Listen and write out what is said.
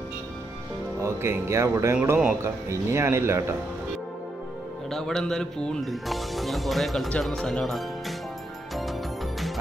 Okay, എങ്കിൽ അവിടെയും കൂടെ നോക്കാം. ഇനി ഞാനില്ല കേട്ടോ. എടാ, അവിടെ എന്തായാലും പൂവുണ്ട്. ഞാൻ കുറേ കളിച്ചു നടന്ന സ്ഥലമാടാ.